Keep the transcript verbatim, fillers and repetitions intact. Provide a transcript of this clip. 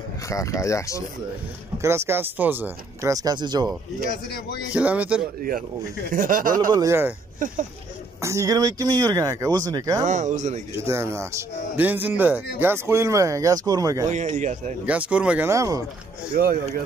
Ha, ha, yaxshi. Kraskasi toza. Kraskasi javob. Kilometr? Egasi olmaydi. Bo'ldi, bo'ldi, ya. Yigirma ikki ming yurgan aka, o'ziniki, ha? Ha, o'ziniki. Juda ham yaxshi. Benzinda gaz qo'yilmagan, gaz ko'rmagan. Qo'ygan egasi. Gaz ko'rmagan, ha bu? Yo'q, yo'q.